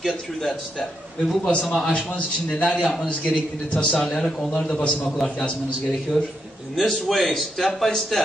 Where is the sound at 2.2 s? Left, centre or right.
Left.